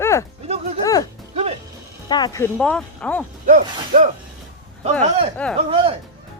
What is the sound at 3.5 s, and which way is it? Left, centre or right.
Speech, right.